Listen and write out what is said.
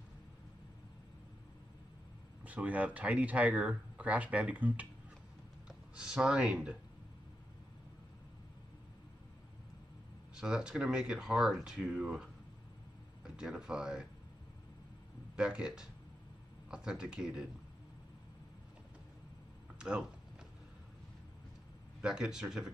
So we have Tiny Tiger, Crash Bandicoot, signed. So that's going to make it hard to identify. Beckett, authenticated. Oh. Beckett certificate.